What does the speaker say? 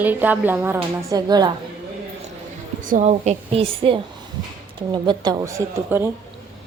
ટાબલા મારવાના છે ગળા. સો આવું કંઈક પીસ છે, તમને બતાવું સીતું કરી.